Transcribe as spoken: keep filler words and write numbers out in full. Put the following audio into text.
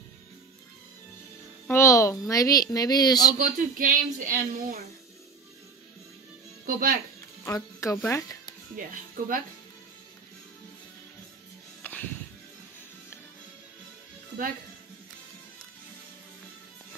Oh, maybe, maybe it's... Oh, go to games and more. Go back. I'll go back? Yeah, go back. Go back.